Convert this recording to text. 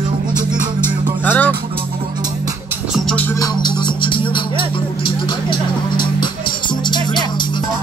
Shahrukh.